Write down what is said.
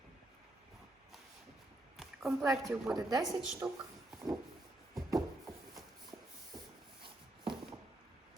Комплектів буде 10 штук.